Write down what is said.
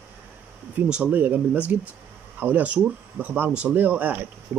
في مصليه جنب المسجد حواليها سور، باخد معايا المصليه وقاعد.